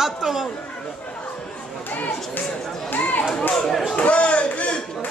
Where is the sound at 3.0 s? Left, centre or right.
Left.